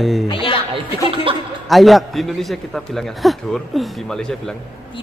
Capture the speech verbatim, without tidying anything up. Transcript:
Ayak. Ayak. Di Indonesia kita bilangnya tidur, di Malaysia bilang.